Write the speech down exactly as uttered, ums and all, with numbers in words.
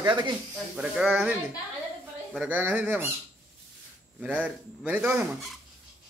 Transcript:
Quédate aquí, para que vean a Cindy. Para que vean a Cindy, Gemma. Mira, a ver, venite vos, Gemma.